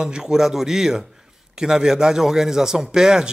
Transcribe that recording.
De curadoria, que na verdade a organização perde.